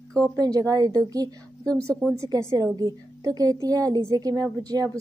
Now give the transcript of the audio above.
को अपनी जगह दे दोगी तो तुम सुकून से कैसे रहोगी। तो कहती है अलीज़े कि मैं मुझे अब।